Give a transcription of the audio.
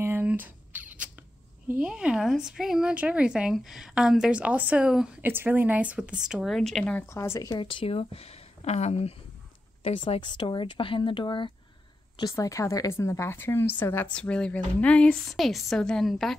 And yeah, that's pretty much everything. There's also, it's really nice with the storage in our closet here too. There's like storage behind the door, just like how there is in the bathroom. So that's really, really nice. Okay, so then back